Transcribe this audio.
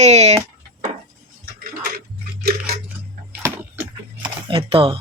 Ito.